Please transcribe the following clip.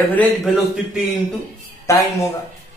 Average velocity into time होगा।